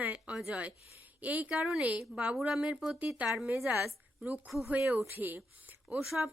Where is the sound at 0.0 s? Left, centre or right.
Right.